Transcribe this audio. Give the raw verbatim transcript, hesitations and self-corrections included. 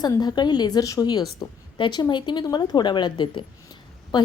संध्याकाळी लेझर शोही असतो, त्याची माहिती मी तुम्हाला थोड्या वेळात देते.